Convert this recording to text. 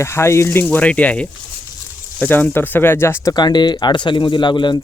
हाय yielding variety आहे. त्याच्यानंतर सगळ्यात जास्त कांडे आडसालीमध्ये लागल्यानंतर.